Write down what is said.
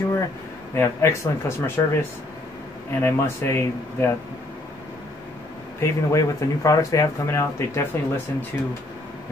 They have excellent customer service, and I must say that paving the way with the new products they have coming out, they definitely listen to the